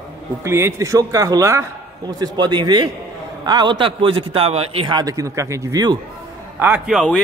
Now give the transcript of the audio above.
O cliente deixou o carro lá, como vocês podem ver. Ah, outra coisa que tava errada aqui no carro que a gente viu. Ah, aqui ó, o